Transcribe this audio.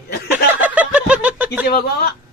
Kasi magwawa.